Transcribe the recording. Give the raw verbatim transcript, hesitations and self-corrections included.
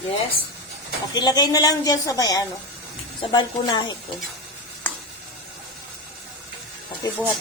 Yes. Pakilagay na lang dyan sa may ano, sa balkonahe ko. Pakibuhat.